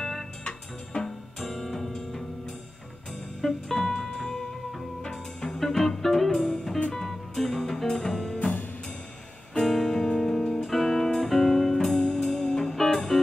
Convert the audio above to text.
(no speech)